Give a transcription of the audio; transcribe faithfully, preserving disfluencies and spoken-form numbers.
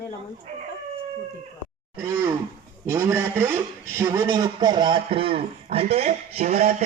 ఇలా ఉంచుకుంటా. ఏం రాత్రి? శివుని యొక్క రాత్రి. అంటే శివరాత్రి.